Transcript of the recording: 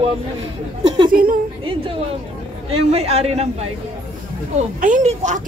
Sino? Yung jowa mo. Yung may-ari ng bike. Oh. Ay, hindi ko.